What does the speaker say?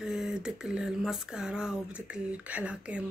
بداك الماسكارا وبداك الكحل هكا.